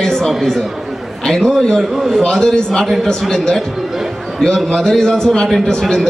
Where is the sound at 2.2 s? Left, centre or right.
Centre.